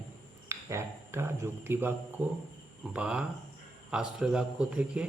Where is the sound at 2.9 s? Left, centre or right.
Centre.